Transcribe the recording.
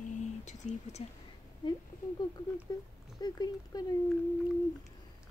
주둥이 보자. 아이고, 이뻐라.